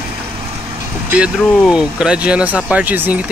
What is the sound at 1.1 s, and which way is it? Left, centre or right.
Speech, centre.